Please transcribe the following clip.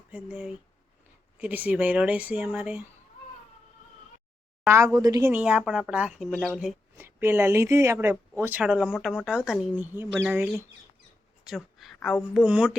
સફેદ આવી. ક્રિશીભાઈ રડે છે અમારે. આ ગોદડી છે ને, એ આ પણ આપણા હાથની બનાવેલી છે. પેલા લીધી આપણે ઓછાડોલા મોટા મોટા આવતા ને, એની એ બનાવેલી. જો, આ બહુ મોટી.